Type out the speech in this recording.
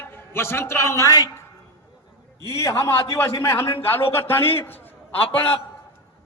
Vasantrao Naik, E हम आदिवासी माई हमने घालो करतानी आपण।